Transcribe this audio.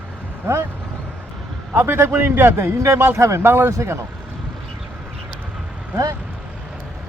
হ্যাঁ, আপনি থাকবেন ইন্ডিয়াতে, ইন্ডিয়ায় মাল খাবেন, বাংলাদেশে কেন? হ্যাঁ।